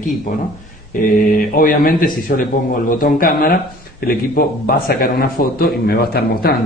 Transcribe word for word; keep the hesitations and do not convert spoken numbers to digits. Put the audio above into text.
Equipo, ¿no? Eh, obviamente, si yo le pongo el botón cámara, el equipo va a sacar una foto y me va a estar mostrando.